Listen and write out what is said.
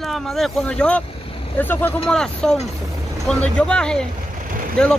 La madre, cuando yo, eso fue como a las 11, cuando yo bajé de los